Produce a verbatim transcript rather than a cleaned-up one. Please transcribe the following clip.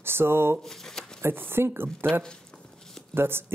So I think that that's